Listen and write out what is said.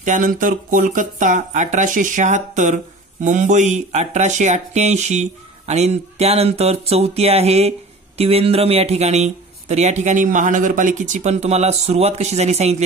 त्यानंतर कोलकाता 1876, मुंबई 1888 आणि त्यानंतर चौथी आहे त्रिवेंद्रम या ठिकाणी. तर या ठिकाणी महानगरपालिकेची पण तुम्हाला सुरुवात कशी झाली सांगितली.